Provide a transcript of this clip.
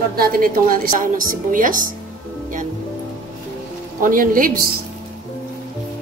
Sunod natin itong isa ng sibuyas. Yan. Onion leaves.